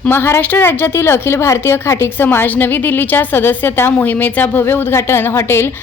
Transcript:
महाराष्ट्र राज्यातील अखिल भारतीय खाटीक समाज नवी दिल्लीच्या सदस्यता मोहिमेचा भव्य उद्घाटन हॉटेल.